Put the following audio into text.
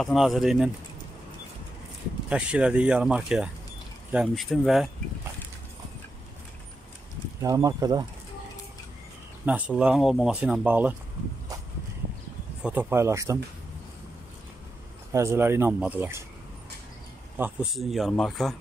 Nazirliyinin təşkil elədiyi yarmarkaya gəlmişdim və yarmarkada məhsulların olmaması ilə bağlı foto paylaşdım. Bəziləri inanmadılar. Bax, bu sizin yarmarka.